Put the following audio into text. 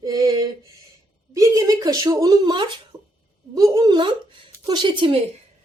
Bir yemek kaşığı unum var. Bu unla poşetimi